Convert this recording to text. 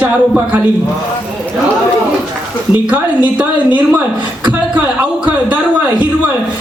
आरोपाखाली. निखळ, नितळ, निर्मळ, खळखळ, अवखळ, दरवळ, हिरवळ.